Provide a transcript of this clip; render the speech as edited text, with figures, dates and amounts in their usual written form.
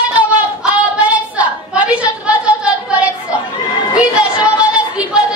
Of our parade, sir. Permission to march out on parade, sir. Kwizera Shema Moses.